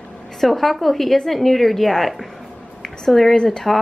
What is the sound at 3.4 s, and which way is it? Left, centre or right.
Speech, left.